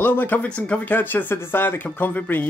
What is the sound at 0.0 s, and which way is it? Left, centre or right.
Speech, left.